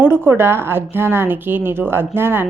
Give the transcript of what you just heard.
మూడు కూడా అజ్ఞానాన్ని.